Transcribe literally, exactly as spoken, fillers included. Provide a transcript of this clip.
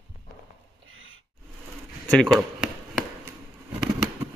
Це не короб.